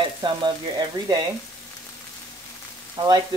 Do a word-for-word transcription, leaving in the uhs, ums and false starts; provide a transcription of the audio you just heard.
Some of your everyday. I like this.